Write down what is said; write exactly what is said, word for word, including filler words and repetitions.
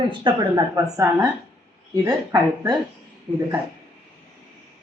ഇഷ്ടപ്പെടുന്ന ഡ്രസ്സാണ്. ഇത് കഴുത്ത്, ഇത് കൈ.